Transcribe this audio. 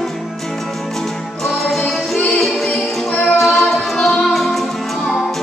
Oh, they keep me where I belong.